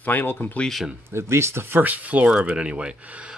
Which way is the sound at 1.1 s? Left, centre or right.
Right.